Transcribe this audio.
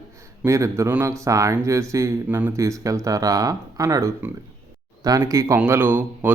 మీరిద్దరూ నాకు సాయం చేసి నన్ను తీసుకెళ్తారా అని అడుగుతుంది. దానికి కొంగలు,